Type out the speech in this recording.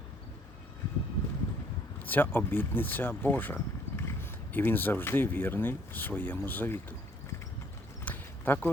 Ця обітниця Божа, і Він завжди вірний своєму завіту. Також.